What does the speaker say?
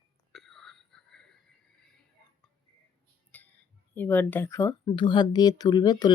এবার দেখো দু হাত দিয়ে তুলবে, তোলার।